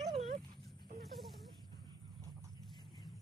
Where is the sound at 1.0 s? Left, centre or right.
Centre.